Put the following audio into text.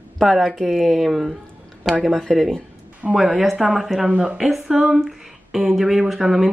Para que macere bien. Bueno, ya está macerando eso. Yo voy a ir buscando.